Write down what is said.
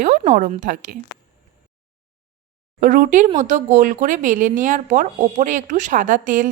নরম থাকে। রুটির মতো গোল করে বেলে নেওয়ার পর ওপরে একটু সাদা তেল।